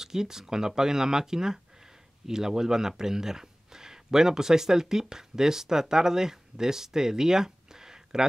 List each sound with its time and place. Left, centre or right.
0.0 s speech: centre